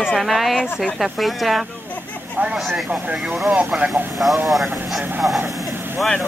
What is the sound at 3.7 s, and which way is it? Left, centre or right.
Speech, centre.